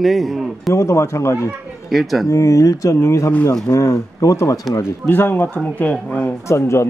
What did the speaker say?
네. 요것도 마찬가지. 1전. 1전 623년. 예. 요것도 마찬가지. 미사용 같은 게 선전.